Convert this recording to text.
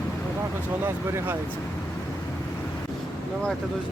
Отак ось вона зберігається. Давайте.